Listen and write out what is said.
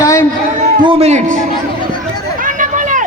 Time 2 minutes.